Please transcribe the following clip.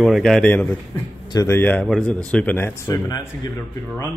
You want to go down to the what is it, the Supernats? Supernats, and give it a bit of a run.